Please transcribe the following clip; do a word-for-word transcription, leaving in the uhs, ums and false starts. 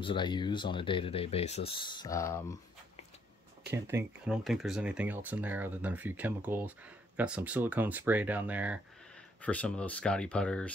That I use on a day-to-day basis. Um, can't think, I don't think there's anything else in there other than a few chemicals. Got some silicone spray down there for some of those Scotty putters.